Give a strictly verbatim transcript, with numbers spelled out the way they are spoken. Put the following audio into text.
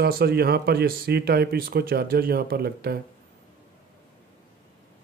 साथ साथ यहाँ पर ये सी टाइप इसको चार्जर यहाँ पर लगता है।